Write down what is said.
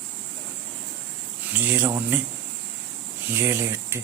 0178.